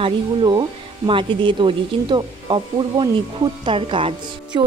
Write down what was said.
হাঁড়িগুলো মাটি দিয়ে তৈরি, কিন্তু অপূর্ব নিখুঁত তার কাজ।